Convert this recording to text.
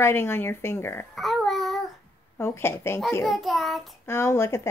Writing on your finger. I will. Okay, thank you. Look at that. Oh, look at that.